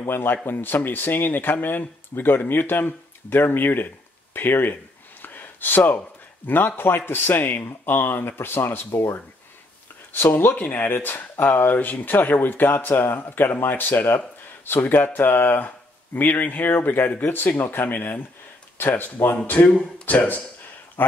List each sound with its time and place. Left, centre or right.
0.1 s speech: left
5.2 s a sound: left
5.9 s speech: left
10.1 s speech: left